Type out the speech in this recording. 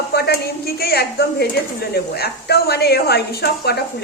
কটা নিমকিকেই একদম ভেজে তুলে নেব, একটাও মানে এ হয়নি, সব কটা ফুলে।